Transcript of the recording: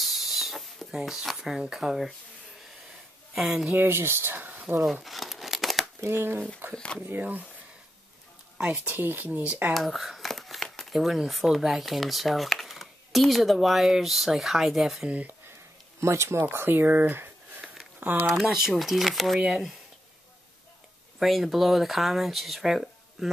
Nice firm cover. And here's just a little opening, quick review. I've taken these out. They wouldn't fold back in, so these are the wires, like high def and much more clearer. I'm not sure what these are for yet. Right in the below of the comments, just right.